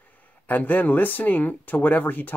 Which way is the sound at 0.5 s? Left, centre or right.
Left.